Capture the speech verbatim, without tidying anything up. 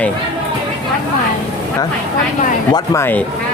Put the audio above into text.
ฮะ วัดใหม่